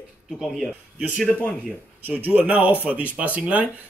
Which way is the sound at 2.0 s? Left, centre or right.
Right.